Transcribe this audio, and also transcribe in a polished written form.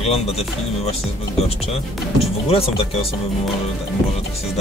Ogląda te filmy właśnie z Bydgoszczy. Czy w ogóle są takie osoby, bo może tak się zdarza.